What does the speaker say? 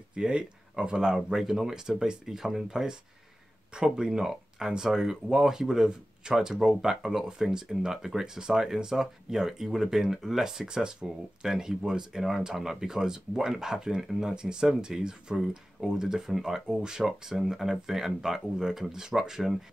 1968, of allowed Reaganomics to basically come in place? Probably not. And so while he would have tried to roll back a lot of things in like the Great Society and stuff, you know, he would have been less successful than he was in our own timeline, because what ended up happening in the 1970s through all the different like oil shocks and everything, and like all the kind of disruption,